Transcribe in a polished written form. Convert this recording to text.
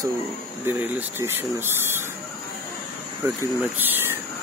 So the railway station is pretty much.